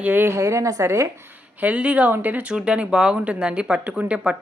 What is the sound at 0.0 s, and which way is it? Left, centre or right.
Speech, right.